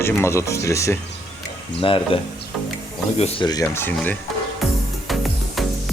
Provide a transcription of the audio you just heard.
Aracın mazot filtresi nerede? Onu göstereceğim şimdi.